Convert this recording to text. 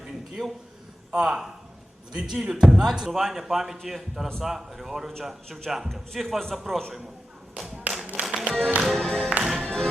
Вінків, а в неділю 13 вшанування пам'яті Тараса Григоровича Шевченка. Всіх вас запрошуємо.